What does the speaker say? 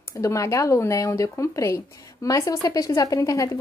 Do Magalu, né? Onde eu comprei. Mas se você pesquisar pela internet,